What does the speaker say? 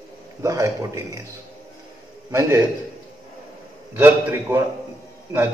The hypotenuse. म्हणजेच जर त्रिकोणाची